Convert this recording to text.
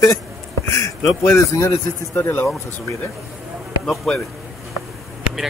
No puede, señores, esta historia la vamos a subir, ¿eh? No puede. Mira.